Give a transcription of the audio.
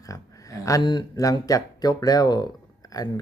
ครับ อันหลังจากจบแล้ว อัน